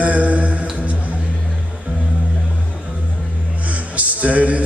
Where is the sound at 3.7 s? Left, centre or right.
Right.